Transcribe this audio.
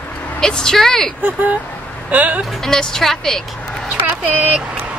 It's true. And there's traffic. Traffic.